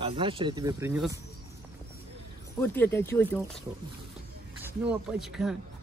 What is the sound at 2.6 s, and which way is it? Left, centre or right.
Speech, centre.